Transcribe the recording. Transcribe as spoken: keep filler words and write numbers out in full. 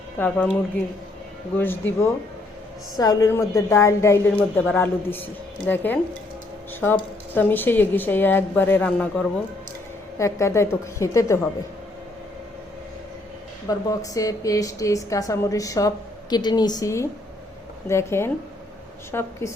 তারপর মুরগির গোশ দিব। চাউলের মধ্যে ডাল, ডাইলের মধ্যে আবার আলু দিছি। দেখেন, সব তো মিশাইয়ে গিসাইয়ে একবারে রান্না করব, এক কায়দায় তো খেতে তো হবে। আবার বক্সে পেস্ট টেস্ট কাঁচামরিচ সব কেটে নিছি। দেখেন সব কিছু।